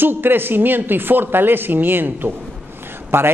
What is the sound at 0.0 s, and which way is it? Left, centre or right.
A man's voice, right.